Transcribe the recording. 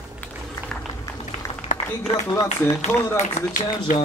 I gratulacje, Konrad zwycięża.